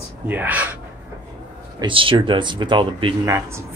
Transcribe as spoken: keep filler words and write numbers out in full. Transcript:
Yeah. It sure does with all the big massive.